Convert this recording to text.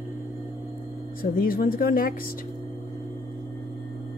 So these ones go next.